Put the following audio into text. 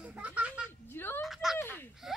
جروزه.